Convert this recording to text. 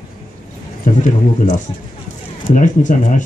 Dann wird er in Ruhe gelassen. Vielleicht mit seinem Herrchen.